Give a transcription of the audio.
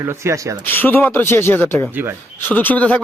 হলো 86,000। শুধুমাত্র 86,000 টাকা। জি ভাই। সুযোগ সুবিধা থাকবে।